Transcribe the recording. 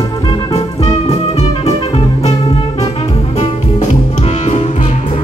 (no speech)